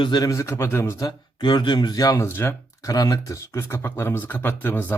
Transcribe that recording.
Gözlerimizi kapadığımızda gördüğümüz yalnızca karanlıktır. Göz kapaklarımızı kapattığımız zaman.